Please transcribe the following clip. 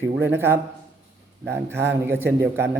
ผิวเลยนะครับ ด้านข้างนี้ก็เช่นเดียวกัน